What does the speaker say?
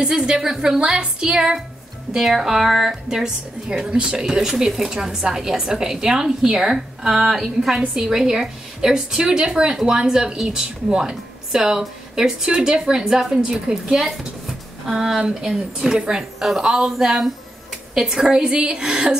This is different from last year. Here, let me show you. There should be a picture on the side. Yes, okay, down here, you can kind of see right here, there's two different ones of each one. So there's two different Zuffins you could get, and two different of all of them. It's crazy.